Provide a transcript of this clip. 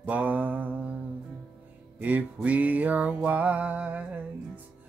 But if we are wise,